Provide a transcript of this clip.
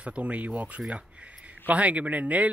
Tunnin juoksu ja 24.